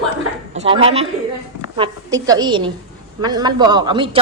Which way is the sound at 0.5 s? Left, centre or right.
Centre.